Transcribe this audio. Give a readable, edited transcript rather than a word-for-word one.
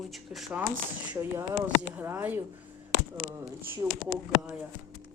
Невеличкий шанс, що я розіграю Чілко Гая.